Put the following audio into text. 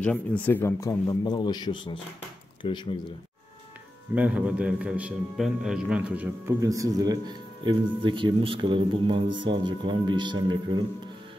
Hocam Instagram kanalından bana ulaşıyorsunuz. Görüşmek üzere. Merhaba değerli kardeşlerim, ben Ercüment Hoca. Bugün sizlere evinizdeki muskaları bulmanızı sağlayacak olan bir işlem yapıyorum.